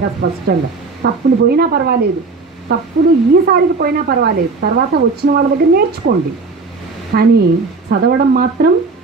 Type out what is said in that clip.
స్పష్టంగా. తప్పులు పోయినా పర్వాలేదు, తప్పులు ఈసారికి పోయినా పర్వాలేదు, తర్వాత వచ్చిన వాళ్ళ దగ్గర నేర్చుకోండి. కానీ చదవడం మాత్రం.